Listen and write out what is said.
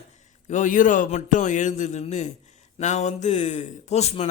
இவன் ஹீரோ மட்டும் எழுந்து நின்று நான் வந்து போஸ்ட்மேன்.